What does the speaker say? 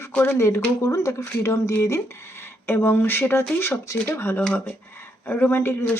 করে let go করুন, তাকে ফ্রিডম দিয়ে দিন এবং সেটাতেই সবচেয়ে ভালো হবে। রোম্যান্টিক।